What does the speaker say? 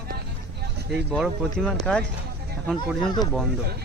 এই বড় প্রতিমার কাজ এখন পর্যন্ত বন্ধ।